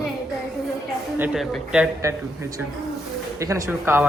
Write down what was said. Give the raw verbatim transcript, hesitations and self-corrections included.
এটা টাইপের ট্যাটু হয়েছে। এখানে শুধু কাপ।